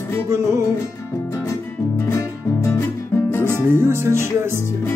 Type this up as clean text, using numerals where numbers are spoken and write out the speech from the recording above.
Спугну, засмеюсь от счастья.